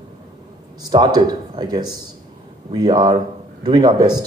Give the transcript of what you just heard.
Started, I guess. We are doing our best.